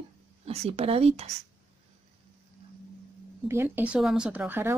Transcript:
Así paraditas. Bien, eso vamos a trabajar ahora.